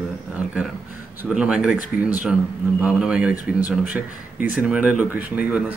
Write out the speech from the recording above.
ആൾക്കാരാണ്. സോ ഇവരെല്ലാം ഭയങ്കര എക്സ്പീരിയൻസ്ഡ് ആണ്, ഭാവന ഭയങ്കര എക്സ്പീരിയൻസ്ഡ് ആണ്. പക്ഷേ ഈ സിനിമയുടെ ലൊക്കേഷനിലേക്ക് വരുന്ന